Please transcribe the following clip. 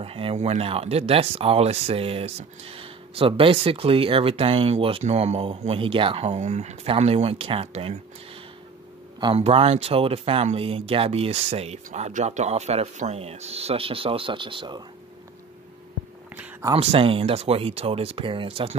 And went out. That's all it says. So basically, everything was normal when he got home. Family went camping. Brian told the family, Gabby is safe. I dropped her off at a friend's. Such and so, such and so. I'm saying that's what he told his parents. That's